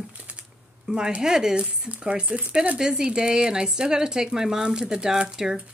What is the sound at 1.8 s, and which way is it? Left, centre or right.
Speech, right.